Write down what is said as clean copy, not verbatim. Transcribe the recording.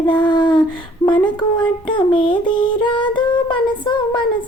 మనకు అడ్డమేది రాదు మనసు మనసు.